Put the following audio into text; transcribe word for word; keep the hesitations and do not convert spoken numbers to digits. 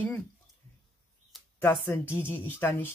Das sind die, die ich da nicht